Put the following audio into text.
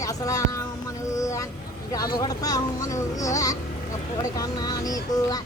అసలు అమ్మ నువ్వు జాబు కొడతావమ్మ నువ్వు ఎప్పుడు కన్నా నీకు.